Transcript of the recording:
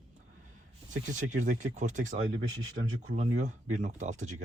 8 çekirdekli Cortex A55 işlemci kullanıyor. 1.6 GHz.